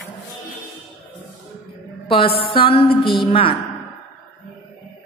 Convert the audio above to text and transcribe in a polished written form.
પસંદગીમાં.